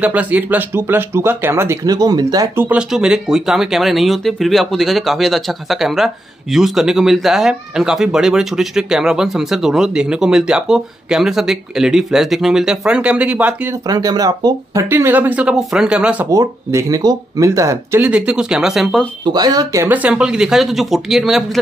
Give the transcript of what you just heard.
का +8 +2 +2 का कैमरा देखने को मिलता है। 2+2 मेरे कोई काम के कैमरे नहीं होते, फिर भी आपको देखा जाए काफी ज्यादा अच्छा खासा कैमरा यूज करने को मिलता है। एंड काफी बड़े बड़े छोटे छोटे कैमरा बन सेंसर दोनों देखने को मिलते हैं। आपको कैमरे के साथ एक एलईडी फ्लैश देखने को मिलता है। फ्रंट कैमरे की बात की जाए तो फ्रंट कैमरा आपको 13 मेगापिक्सल का आपको front camera support देखने को मिलता है। चलिए देखते हैं कुछ कैमरा सैंपल। तो गाइस अगर कैमरा सैंपल की देखा जाए तो जो 48 मेगापिक्सल।